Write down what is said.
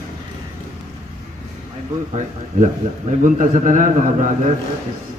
May buntag sa tanan mga brother.